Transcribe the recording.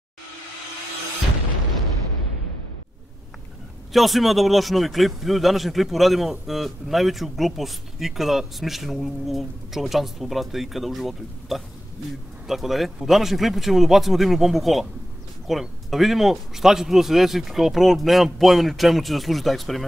Ćao svima, dobrodošli u novi klip. Ljudi, u današnjem klipu radimo najveću glupost ikada smišljenu u čovečanstvu, brate, ikada u životu i tako dalje. U današnjem klipu ćemo da ubacimo dimnu bombu u kola. Kolima. Da vidimo šta će tu da se desi, kao prvo nemam pojma ni čemu će da služi taj eksperiment.